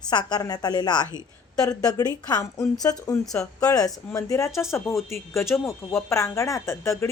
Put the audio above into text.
साकारण्यात आलेला आहे. तर दगडी खांब, उंचच उंच कळस, मंदिराच्या सभोवती गजमुख व प्रांगणात दगडी.